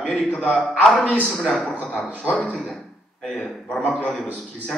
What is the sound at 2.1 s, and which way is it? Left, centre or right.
Speech, right.